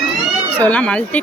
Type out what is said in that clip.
So எல்லாம் multi.